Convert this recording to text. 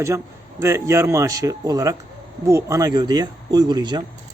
Ve yarma aşı olarak bu ana gövdeye uygulayacağım.